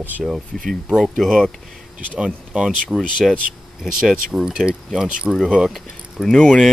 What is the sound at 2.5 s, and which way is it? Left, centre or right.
Speech, right.